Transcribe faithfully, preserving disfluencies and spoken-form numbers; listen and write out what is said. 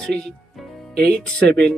Three eight seven.